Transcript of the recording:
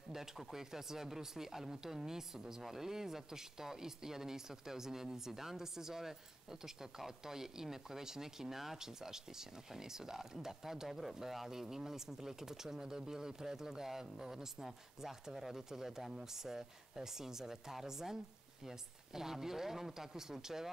Dečko koji je hteo da se zove Bruce Lee, ali mu to nisu dozvolili, zato što jedan je isto hteo Zinedine Zidane da se zove, zato što kao to je ime koje je već na neki način zaštićeno, pa nisu dali. Da, pa dobro, ali imali smo prilike da čujemo da je bilo i predloga, odnosno zahteva roditelja da mu se sin zove Tarzan. Jeste. I imamo takvih slučajeva.